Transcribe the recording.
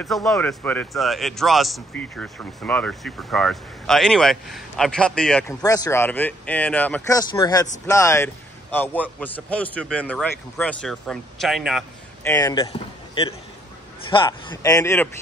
It's a Lotus, but it draws some features from some other supercars. Anyway, I've cut the compressor out of it, and my customer had supplied what was supposed to have been the right compressor from China, and it appears.